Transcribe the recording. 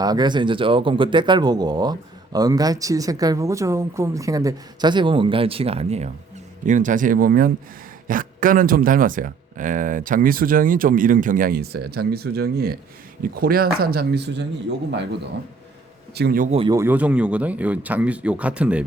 그래서 이제 조금 그 때깔 보고 은갈치 색깔 보고 조금 생각하는데 자세히 보면 은갈치가 아니에요. 이건 자세히 보면 약간은 좀 닮았어요. 장미수정이 좀 이런 경향이 있어요. 장미수정이 이 코리안산 장미수정이 요거 말고도 지금 요거 요 종류거든. 요 장미 요 같은.